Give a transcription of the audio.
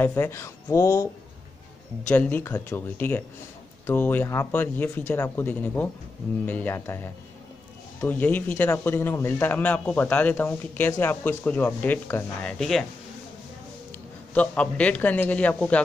है वो जल्दी खर्च होगी, ठीक है। तो यहाँ पर ये फीचर आपको देखने को मिल जाता है। तो यही फीचर आपको देखने को मिलता है। अब मैं आपको बता देता हूँ कि कैसे आपको इसको जो अपडेट करना है, ठीक है। तो अपडेट करने के लिए आपको क्या